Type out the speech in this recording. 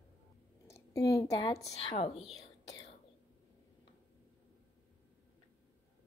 And that's how you do.